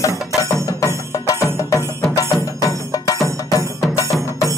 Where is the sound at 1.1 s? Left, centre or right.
Left.